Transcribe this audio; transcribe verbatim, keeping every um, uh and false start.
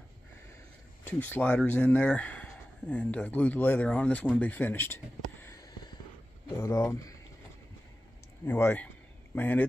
Two sliders in there and uh, glue the leather on. This one will be finished. But um, anyway, man, it.